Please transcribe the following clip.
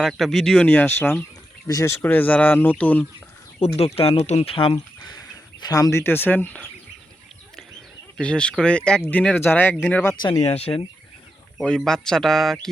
একটা ভিডিও নিয়ে আসলাম, বিশেষ করে যারা নতুন উদ্যোক্তা, নতুন ফার্ম দিতেছেন, বিশেষ করে একদিনের, যারা একদিনের বাচ্চা নিয়ে আসেন, ওই বাচ্চাটা।